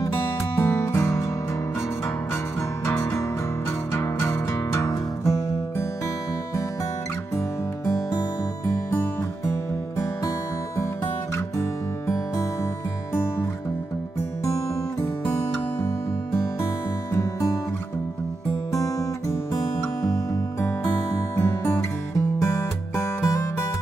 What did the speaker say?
(no speech)